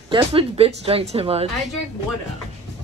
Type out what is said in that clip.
Guess which bitch drank too much? I drank water.